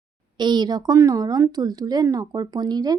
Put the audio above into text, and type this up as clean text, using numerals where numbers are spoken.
এই রকম নরম তুলতুলে নকর পনিরের।